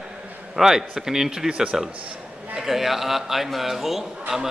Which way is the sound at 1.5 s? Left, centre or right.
Right.